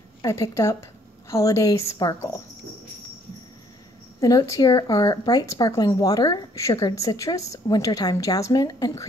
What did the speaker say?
I picked up Holiday Sparkle. The notes here are bright sparkling water, sugared citrus, wintertime jasmine, and cream.